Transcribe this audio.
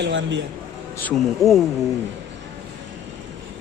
पहलवान भी है। सुमो, ओ।